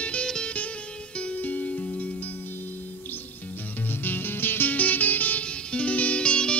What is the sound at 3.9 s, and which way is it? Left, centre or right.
Music, left.